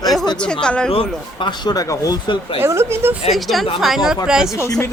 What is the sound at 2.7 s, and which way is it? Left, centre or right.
Speech, right.